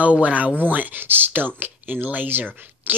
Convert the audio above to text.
Know what I want, Stunk and Laser.